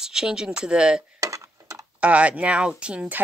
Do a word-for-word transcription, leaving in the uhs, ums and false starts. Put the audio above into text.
Changing to the uh, now Teen Titans.